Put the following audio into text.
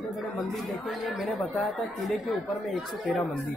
बड़े मंदिर देखेंगे, मैंने बताया था किले के ऊपर में 113 मंदिर।